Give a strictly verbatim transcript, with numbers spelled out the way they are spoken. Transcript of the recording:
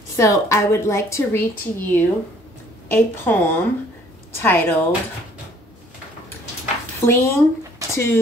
So I would like to read to you a poem titled Fleeing to